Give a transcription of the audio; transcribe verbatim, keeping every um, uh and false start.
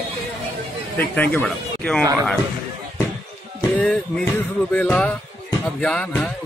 ठीक, thank you madam. क्यों? ये मीजल्स रूबेला अभियान है।